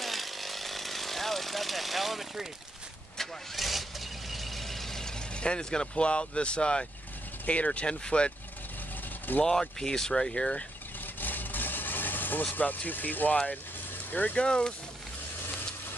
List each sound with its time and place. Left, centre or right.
0.0 s chainsaw: centre
3.5 s vehicle: centre
5.3 s speech: left
7.4 s speech: left
8.0 s speech: left
9.4 s speech: centre
11.1 s vehicle: left
12.5 s speech: left
14.3 s speech: left